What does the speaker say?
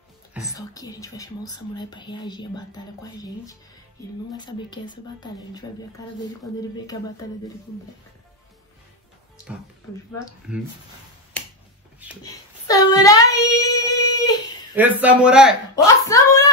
Só que a gente vai chamar o samurai pra reagir à batalha com a gente. E ele não vai saber que é essa batalha. A gente vai ver a cara dele quando ele vê que é a batalha dele com o Dreca. Papo. Pode falar? Uhum. Samurai! Esse samurai! Ô, samurai!